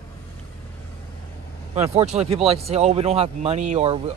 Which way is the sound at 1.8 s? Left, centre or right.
Centre.